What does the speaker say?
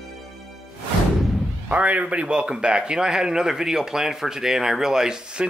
All right, everybody, welcome back. You know, I had another video planned for today, and I realized since